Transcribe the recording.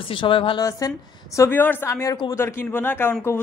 সবাই ভালো আছেন। সো ভিউয়ার্স, আমি আর কবুতর কিনবো না, কারণ কবুতর।